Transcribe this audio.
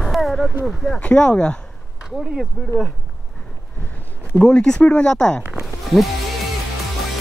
क्या हो गया? गोली की स्पीड में, गोली की स्पीड में जाता है।